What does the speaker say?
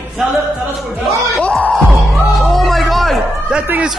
Tell us we're Oh! Oh my God! That thing is